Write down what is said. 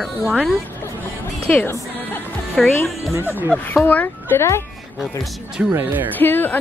1, 2, 3, 4. Did I? Well, there's two right there. Two.